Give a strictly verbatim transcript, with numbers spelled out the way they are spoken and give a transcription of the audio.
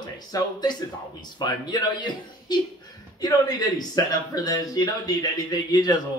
Okay, so this is always fun. You know, you, you don't need any setup for this. You don't need anything. You just